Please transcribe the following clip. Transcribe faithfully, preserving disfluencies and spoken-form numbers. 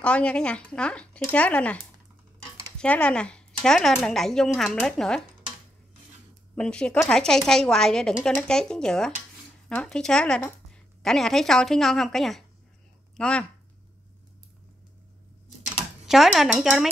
Coi nha cả nhà, đó, thì xới lên nè, xới lên nè, xới lên đừng đậy dung hầm lít nữa. Mình có thể xay xay hoài để đừng cho nó cháy chính giữa. Đó, thấy xới lên đó. Cả nhà thấy sôi thấy ngon không cả nhà? Ngon không? Xới lên đừng cho mấy.